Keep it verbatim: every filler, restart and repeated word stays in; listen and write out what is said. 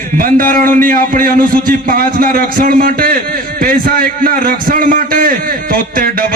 બંધારણની આપણી અનુસૂચિ પાંચ ના રક્ષણ માટે, પેસા એક્ટના રક્ષણ માટે તોતેર ડબલ.